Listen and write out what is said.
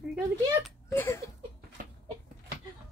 Here we go again.